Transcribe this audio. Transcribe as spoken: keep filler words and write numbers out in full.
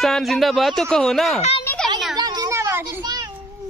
जिंदाबाद तो कहो ना। जिंदाबाद।